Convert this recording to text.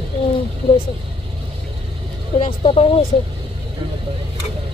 গৈছে, ৰাস্তা পাৰ হৈছে।